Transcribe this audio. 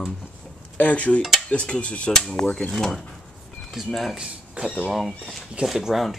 Actually, this killswitch doesn't work anymore because Max cut the wrong, he cut the ground.